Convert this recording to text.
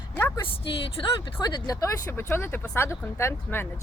Якості чудово підходять для того, щоб очолити посаду контент-менеджера.